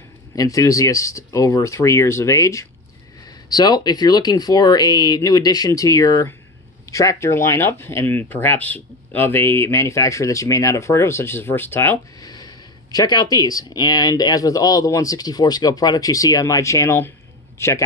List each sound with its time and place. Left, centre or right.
0.4 s a man's voice: centre